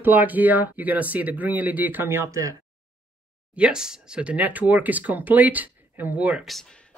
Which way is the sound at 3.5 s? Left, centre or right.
Centre.